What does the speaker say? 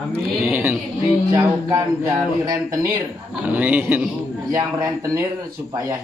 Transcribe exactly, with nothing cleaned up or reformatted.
Amin. Dijauhkan dari rentenir. Amin. Yang rentenir supaya.